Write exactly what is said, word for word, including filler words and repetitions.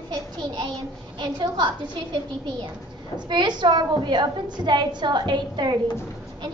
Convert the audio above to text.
fifteen A M and two o'clock to two fifty P M Spirit Store will be open today till eight thirty. And